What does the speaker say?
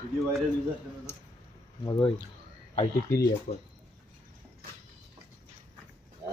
Video viral मग आलटी free आहे पण.